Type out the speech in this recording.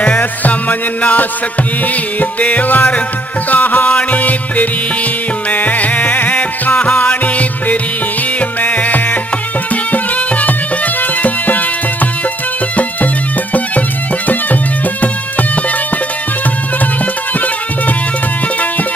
समझ ना सकी देवर कहानी तेरी मैं, कहानी तेरी मैं।